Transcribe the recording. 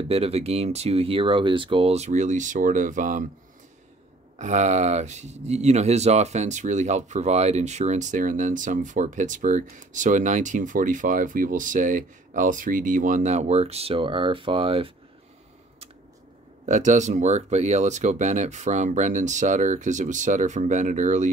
A bit of a game two hero. His goals really sort of, you know, his offense really helped provide insurance there and then some for Pittsburgh. So in 1945, we will say L3D1, that works. So R5, that doesn't work. But yeah, let's go Bennett from Brendan Sutter, because it was Sutter from Bennett earlier.